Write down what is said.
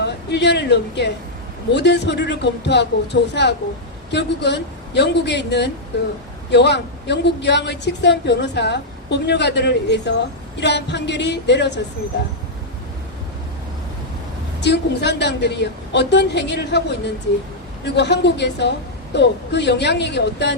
1년을 넘게 모든 서류를 검토하고 조사하고 결국은 영국에 있는 그 여왕, 영국 여왕의 직선 변호사 법률가들을 의해서 이러한 판결이 내려졌습니다. 지금 공산당들이 어떤 행위를 하고 있는지, 그리고 한국에서 또 그 영향력이 어떠한.